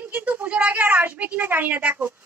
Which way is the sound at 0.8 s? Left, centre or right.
Right.